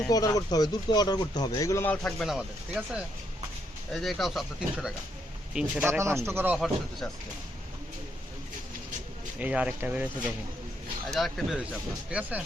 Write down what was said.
Order করতে হবে, দ্রুত অর্ডার করতে হবে, এগুলো মাল থাকবে না আমাদের, ঠিক আছে? এই যে এটা আপনার 300 টাকা। 300 টাকায় মাথা নষ্ট করা অফার চলতেছে আজকে। এই যে আরেকটা বেরোছে দেখেন। এই যে আরেকটা বের হয়েছে আপনার, ঠিক আছে?